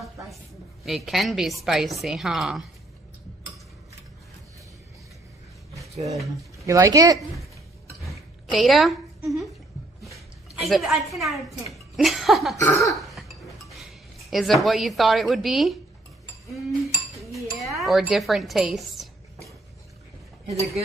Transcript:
Spicy. It can be spicy, huh? Good. You like it? Kata? Mm-hmm. I give it a 10 out of 10. Is it what you thought it would be? Yeah. Or a different taste? Is it good?